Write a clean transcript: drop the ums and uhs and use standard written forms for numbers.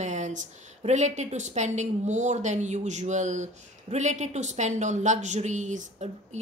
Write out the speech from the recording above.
Related to spending more than usual, related to spend on luxuries.